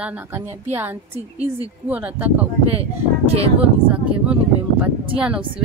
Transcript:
Akaniambia, "Auntie, hizi nguo nataka upee Kevo, ni za Kevo, nimempatia na usiwe."